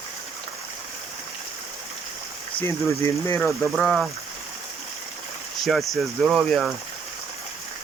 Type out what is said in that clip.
Всім, друзі, миру, добра, щастя, здоров'я.